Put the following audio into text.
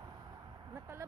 Nakalabas.